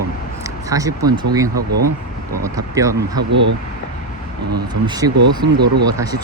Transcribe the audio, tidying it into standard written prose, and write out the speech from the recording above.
40분 조깅하고 또 답변하고 좀 쉬고 숨 고르고 다시.